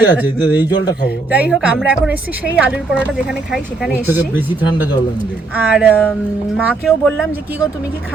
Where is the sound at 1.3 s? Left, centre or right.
Centre.